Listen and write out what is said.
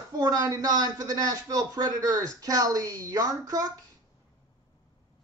499 for the Nashville Predators, Calle Jarnkrok.